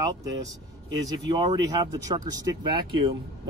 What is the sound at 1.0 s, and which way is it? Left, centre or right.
Speech, centre.